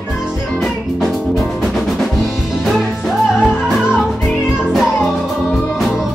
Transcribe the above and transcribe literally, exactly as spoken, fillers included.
(no speech)